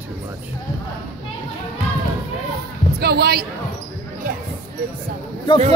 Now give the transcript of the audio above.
Too much. Let's go, White. Yes. Go.